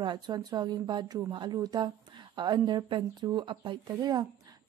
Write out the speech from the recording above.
Ah chuan chhuakin bathroom ah a lut a, a underpant chu a paih ta daih a.